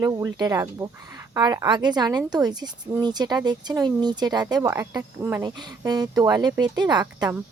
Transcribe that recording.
উল্টে রাখবো। আর আগে জানেন তো ওই যে নিচেটা দেখছেন, ওই নিচেটাতে একটা মানে তোয়ালে পেতে রাখতাম।